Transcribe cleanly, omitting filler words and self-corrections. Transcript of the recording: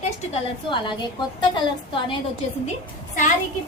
Latest colours అలాగే కొత్త colours తో అనేది వచ్చేసింది. శారీకి.